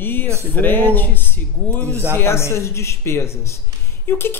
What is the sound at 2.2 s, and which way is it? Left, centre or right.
A woman's voice, left.